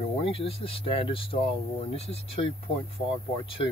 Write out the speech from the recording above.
Awning. So this is the standard style of awning. This is 2.5 by 2